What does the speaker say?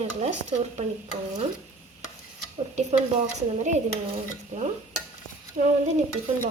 Store பண்ணிக்கோங்க. ஒரு tiffin box இந்த மாதிரி எது வேணாலும் எடுத்துக்கலாம். நான் வந்து இன்னைக்கு டிஃபன் பாக்ஸ்.